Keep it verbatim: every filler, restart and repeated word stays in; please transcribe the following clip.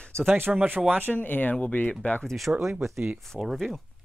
So thanks very much for watching, and we'll be back with you shortly with the full review.